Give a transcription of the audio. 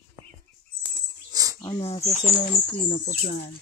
And now, so now mi clean up a plant.